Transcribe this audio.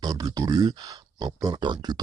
তার ভেতরে আপনার কাঙ্ক্ষিত।